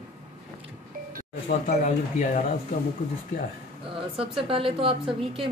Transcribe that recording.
Press वार्ता का आयोजन किया जा रहा है, उसका मुख्य उद्देश्य क्या है? सबसे पहले तो आप सभी के।